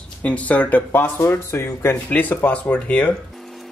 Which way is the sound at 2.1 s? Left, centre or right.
Left.